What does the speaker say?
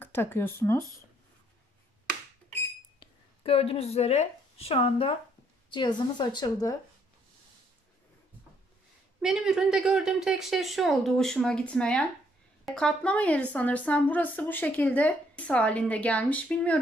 Takıyorsunuz. Gördüğünüz üzere şu anda cihazımız açıldı. Benim üründe gördüğüm tek şey şu oldu hoşuma gitmeyen. Katlama yeri sanırsam burası bu şekilde halinde gelmiş. Bilmiyorum.